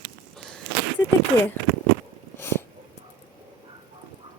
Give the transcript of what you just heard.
Це таке.